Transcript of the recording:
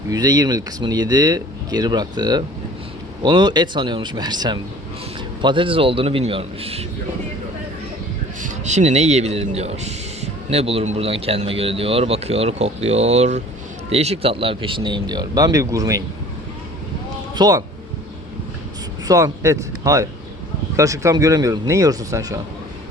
%20'lik kısmını yedi, geri bıraktı. Onu et sanıyormuş meğersem. Patates olduğunu bilmiyormuş. Şimdi ne yiyebilirim diyor. Ne bulurum buradan kendime göre diyor. Bakıyor, kokluyor. Değişik tatlar peşindeyim diyor. Ben bir gurmeyim. Soğan. Soğan, et. Hayır. Karışık, tam göremiyorum. Ne yiyorsun sen şu an?